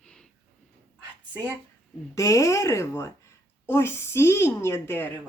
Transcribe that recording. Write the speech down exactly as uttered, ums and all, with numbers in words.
А це дерево, осіннє дерево.